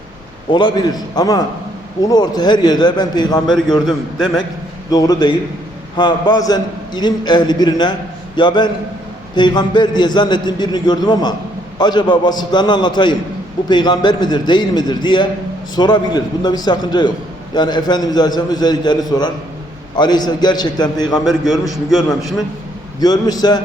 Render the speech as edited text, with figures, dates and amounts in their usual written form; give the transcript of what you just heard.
Olabilir ama ulu orta her yerde ben peygamberi gördüm demek doğru değil. Ha bazen ilim ehli birine ya ben peygamber diye zannettiğim birini gördüm ama acaba vasıflarını anlatayım, bu peygamber midir değil midir diye sorabilir. Bunda bir sakınca yok. Yani Efendimiz Aleyhisselam özelliklerini sorar. Aleyhisselam gerçekten peygamberi görmüş mü görmemiş mi? Görmüşse.